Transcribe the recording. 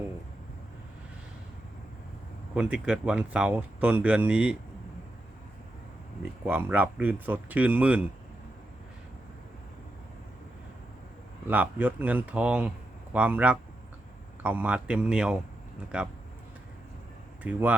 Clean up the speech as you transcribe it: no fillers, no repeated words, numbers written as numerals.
คนที่เกิดวันเสาร์ต้นเดือนนี้ มีความราบรื่นสดชื่นมื่น ลาภยศเงินทองความรัก เข้ามาเต็มเหนียวนะครับ ถือว่า